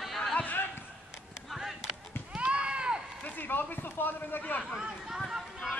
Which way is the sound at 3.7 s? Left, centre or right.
Left.